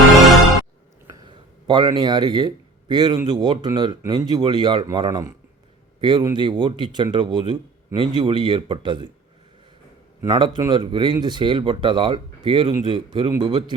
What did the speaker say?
பழனி அருகே பேருந்து ஓட்டுநர் நெஞ்சுவலியால் மரணம். பேருந்தை ஓட்டிச் சென்றபோது நெஞ்சுவலி ஏற்பட்டது. நடத்துனர் விரைந்து செயல்பட்டதால் பேருந்து பெரும் விபத்தில்.